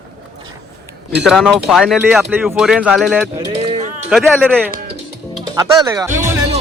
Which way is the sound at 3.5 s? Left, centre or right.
Centre.